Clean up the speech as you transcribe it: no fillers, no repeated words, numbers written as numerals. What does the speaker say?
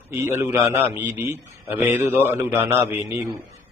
ဤအလှူဒါနမည်သည် အဘယ်သို့သောအလှူဒါနပေနည်းဟု။